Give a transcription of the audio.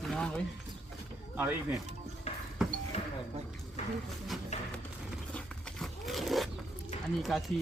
พี่น้องเอ้ย เอาอะไรอีกนี่ อันนี้กาซี